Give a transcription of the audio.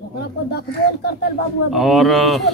और।